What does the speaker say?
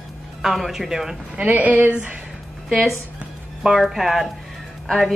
I don't know what you're doing. And it is this bar pad. I've